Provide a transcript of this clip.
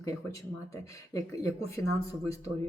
Я хочу мати, яку фінансову історію.